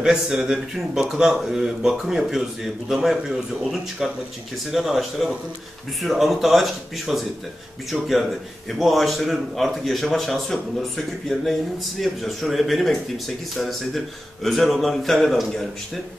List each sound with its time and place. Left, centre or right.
0.0 s a man's voice: centre